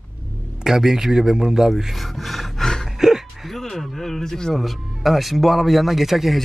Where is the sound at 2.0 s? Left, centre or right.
Centre.